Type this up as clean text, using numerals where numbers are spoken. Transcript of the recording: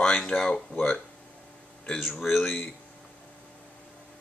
Find out what is really.